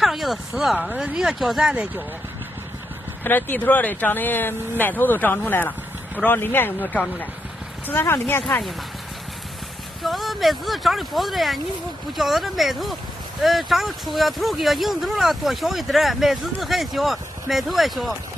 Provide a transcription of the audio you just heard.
看着也是死，人家浇咱再浇。看这地头的长的麦头都长出来了，不知道里面有没有长出来。咱上里面看去吧。浇的麦子长得薄点，你不浇到这麦头，长得出个头给个迎头了，多小一点，麦子子还小，麦头还小。